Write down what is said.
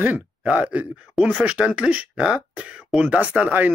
Hin? Ja, unverständlich, ja. Und dass dann ein